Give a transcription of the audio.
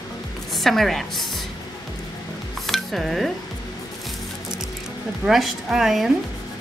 Somewhere else. So the brushed iron.